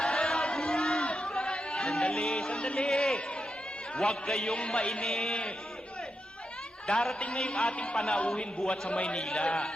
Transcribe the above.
Sandali, sandali! Huwag kayong mainip. Darating na yung ating panauhin buhat sa Maynila.